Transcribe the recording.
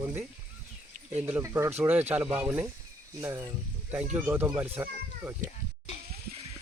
ఉంది. ఇందులో ప్రొడక్ట్స్ కూడా చాలా బాగున్నాయి. Thank you Gautam Bali sir. Okay.